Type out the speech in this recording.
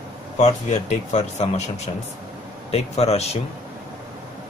Parts we are take for some assumptions. Take for assume.